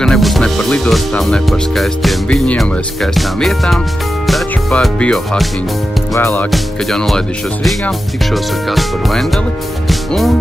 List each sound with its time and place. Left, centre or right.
0.0 s speech: centre
9.8 s music: centre